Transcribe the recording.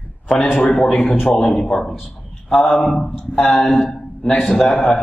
Financial reporting controlling departments. And next to that, I